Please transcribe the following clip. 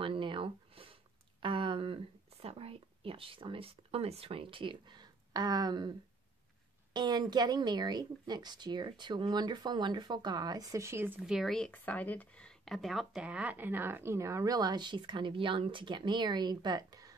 Now. Is that right? Yeah, she's almost 22. And getting married next year to a wonderful, wonderful guy. So she is very excited about that. And I realize she's kind of young to get married, but